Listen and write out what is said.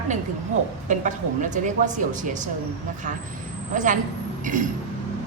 1ถึง6เป็นประถมเราจะเรียกว่าเสี่ยวเฉียเซิงนะคะ เพราะฉะนั้น